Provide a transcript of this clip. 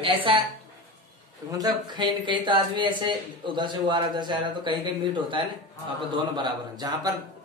ऐसा मतलब कहीं न कहीं तो आदमी ऐसे उधर से वो आ रहा, उधर से आ रहा, तो कहीं कहीं मीट होता है ना, वहाँ पर दोनों बराबर है। जहाँ पर।